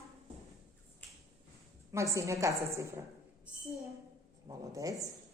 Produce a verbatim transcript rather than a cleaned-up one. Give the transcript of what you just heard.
Максим, яка це цифра? Сім. Молодець.